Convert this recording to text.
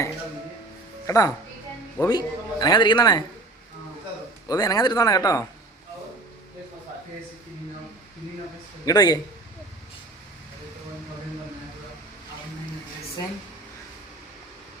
കേട്ടോ. ബോബി അനങ്ങാതിരിക്കുന്നതാണേ, ബോബി അനങ്ങാതിരുന്നാണേ കേട്ടോ. ഇങ്ങോട്ട് നോക്കിയേ.